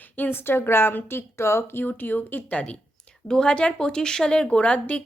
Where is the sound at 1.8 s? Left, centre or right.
Left.